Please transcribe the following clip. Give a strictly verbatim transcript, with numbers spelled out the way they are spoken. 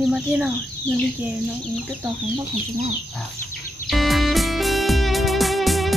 Nhưng mà thế nào, nhưng đi về nó cũng cái tàu không bắt không chúng. À.